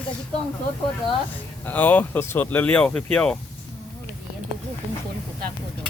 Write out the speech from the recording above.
ก็สิกล้องสดโพดเหรอ เอาสดๆเรียวๆเพียว โอ้ก็สิเห็นผู้คุ้มคนผู้กากโพดเหรอ